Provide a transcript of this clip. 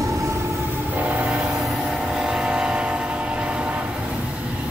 (no speech)